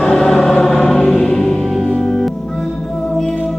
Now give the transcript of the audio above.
Albowiem